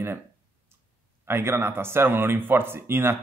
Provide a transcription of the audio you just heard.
Ai Granata servono rinforzi in